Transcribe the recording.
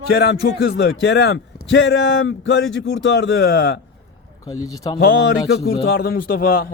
Kerem çok hızlı. Kerem. Kerem kaleci kurtardı. Kaleci tam zamanında Harika açıldı. kurtardı Mustafa.